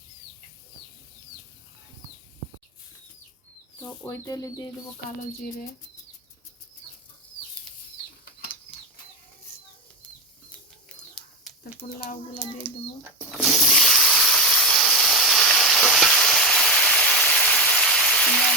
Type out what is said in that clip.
তো ওই তেলে দিয়ে দেবো কালো জিরে, তারপর লাউগুলো দিয়ে দেবো।